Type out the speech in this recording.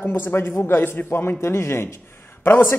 Como você vai divulgar isso de forma inteligente. Para você